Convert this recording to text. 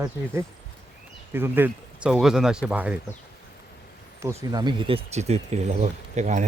इथे तिथून ते चौघंजण असे बाहेर येतात. तो सीन आम्ही इथेच चित्रित केलेला बघा त्या गाण्यात.